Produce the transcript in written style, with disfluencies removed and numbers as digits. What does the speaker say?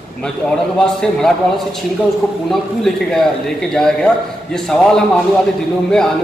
औरंगाबाद से, मराठवाड़ा से छीनकर उसको पूना क्यों लेके जाया गया? ये सवाल हम आने वाले दिनों में आने।